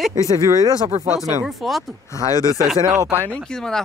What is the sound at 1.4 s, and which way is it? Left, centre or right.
Speech, centre.